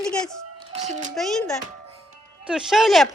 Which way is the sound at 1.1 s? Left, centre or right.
Centre.